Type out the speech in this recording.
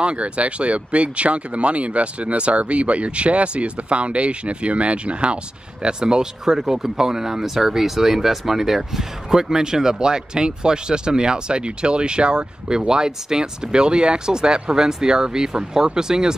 It's actually a big chunk of the money invested in this RV, but your chassis is the foundation if you imagine a house. That's the most critical component on this RV, so they invest money there. Quick mention of the black tank flush system, the outside utility shower. We have wide stance stability axles. That prevents the RV from porpoising as